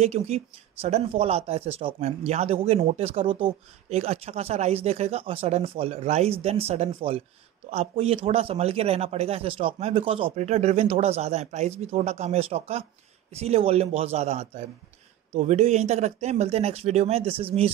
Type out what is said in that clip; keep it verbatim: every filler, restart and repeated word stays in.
क्योंकि sudden fall आता है इस स्टॉक में। यहाँ देखोगे, नोटिस करो तो एक अच्छा खासा राइज देखेगा और sudden fall, rise then sudden fall. तो आपको ये थोड़ा संभल के रहना पड़ेगा इस स्टॉक में, because operator driven थोड़ा ज़्यादा है, प्राइस भी थोड़ा कम है स्टॉक का, इसीलिए वॉल्यूम बहुत ज़्यादा आता है। तो वीडियो यहीं तक रखते हैं, मिलते हैं नेक्स्ट वीडियो में। This is me.